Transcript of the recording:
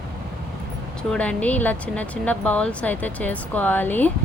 చూడండి, ఇలా చిన్న చిన్న బౌల్స్ అయితే చేసుకోవాలి.